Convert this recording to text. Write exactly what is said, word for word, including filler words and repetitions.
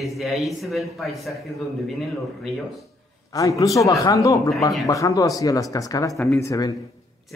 Desde ahí se ve el paisaje donde vienen los ríos. Ah, incluso bajando, bajando hacia las cascadas también se ven.